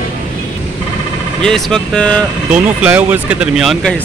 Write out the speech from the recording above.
ये इस वक्त दोनों फ्लाईओवर्स के दरमियान का हिस्सा।